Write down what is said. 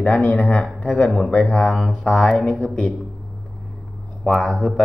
ด้านนี้นะฮะ ถ้าเกิดหมุนไปทางซ้ายนี่คือปิด ขวาคือเปิด